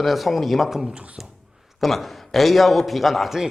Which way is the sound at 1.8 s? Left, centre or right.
Centre.